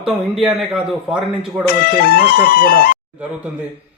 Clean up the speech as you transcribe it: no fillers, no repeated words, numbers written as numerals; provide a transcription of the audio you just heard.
మొత్తం ఇండియానే కాదు, ఫారిన్ నుంచి కూడా వచ్చే ఇన్వెస్టర్స్ కూడా జరుగుతుంది.